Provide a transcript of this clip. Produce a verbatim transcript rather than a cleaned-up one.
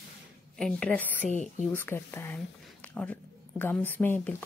Interest से use करता है और गम्स में बिल्कुल।